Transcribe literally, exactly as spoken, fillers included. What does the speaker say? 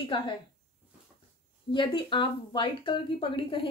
का है। यदि आप वाइट कलर की पगड़ी कहें।